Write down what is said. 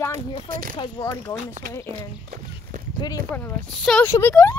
Down here first because we're already going this way and pretty in front of us. So should we go to